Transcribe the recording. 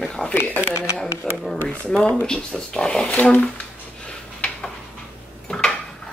My coffee, and then I have the Verissimo, which is the Starbucks one.